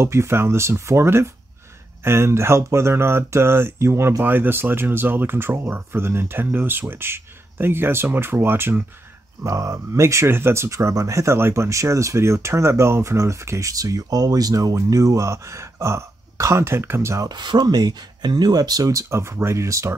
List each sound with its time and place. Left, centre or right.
0.0 s speech: right
9.4 s speech: right
17.3 s speech: right